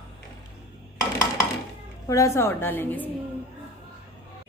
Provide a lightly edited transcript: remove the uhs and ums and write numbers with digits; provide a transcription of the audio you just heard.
थोड़ा सा और डालेंगे इसमें।